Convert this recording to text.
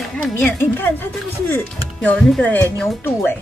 它里面，你看它真的是有那个牛肚哎。